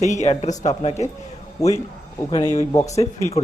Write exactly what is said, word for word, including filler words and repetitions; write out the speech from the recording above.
সেই অ্যাড্রেসটা আপনাকে ওই ওখানে ওই বক্সে ফিল করে।